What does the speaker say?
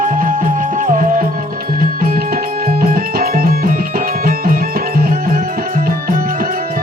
(no speech)